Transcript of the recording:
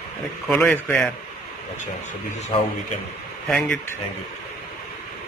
अरे खोलो इसको यार। अच्छा, so this is how we can hang it. Hang it.